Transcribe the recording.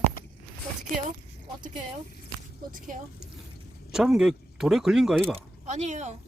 어떡해요? 어떡해요? 어떡해요? 잡은 게 돌에 걸린 거 아이가? 아니에요.